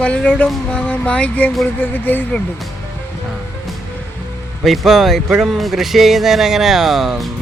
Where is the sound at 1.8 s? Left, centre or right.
Left.